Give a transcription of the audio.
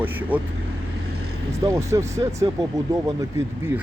От здалося, все це побудовано під.